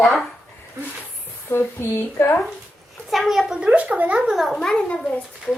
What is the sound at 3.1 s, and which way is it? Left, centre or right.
Speech, centre.